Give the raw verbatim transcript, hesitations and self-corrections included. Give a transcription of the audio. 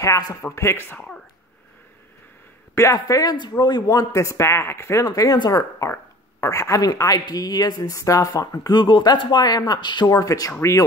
Castle for Pixar. But yeah, fans really want this back. Fans are, are, are having ideas and stuff on Google. That's why I'm not sure if it's real.